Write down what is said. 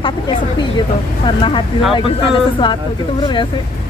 Tapi kayak sepi gitu karena hati lo lagi ada sesuatu gitu, bener gak sih?